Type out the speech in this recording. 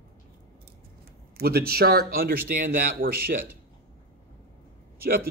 Would the chart understand that worth shit? Jeff, the